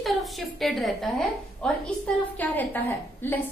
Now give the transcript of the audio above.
तरफ शिफ्टेड रहता है और इस तरफ क्या रहता है, लेस।